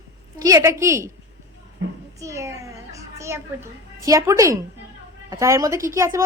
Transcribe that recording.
কি এটা কি? Chia pudding. Chia pudding. আচ্ছা, এর মধ্যে কি কি আছে?